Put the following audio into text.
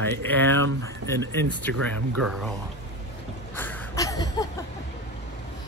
I am an Instagram girl.